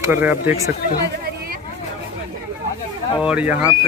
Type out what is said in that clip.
कर रहे हैं, आप देख सकते हो। और यहाँ पे।